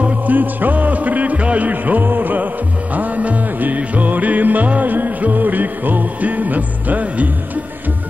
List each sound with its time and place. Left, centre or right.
0.3 s music: right